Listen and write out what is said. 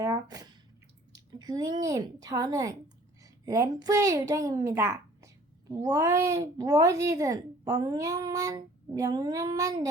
주인님, 저는 램프의 요정입니다. 무엇이든 명령만.